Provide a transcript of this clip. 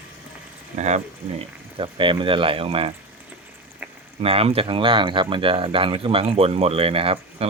นะครับนี่กาแฟมันจะไหลออกมา น้ำจากข้างล่างนะครับ มันจะดันขึ้นมาข้างบนหมดเลยนะครับข้าง